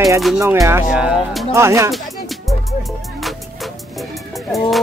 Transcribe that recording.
Ya Jumnong ya. Oh ya.